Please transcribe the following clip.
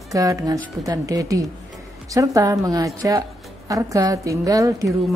Arga dengan sebutan Dedi, serta mengajak Arga tinggal di rumah.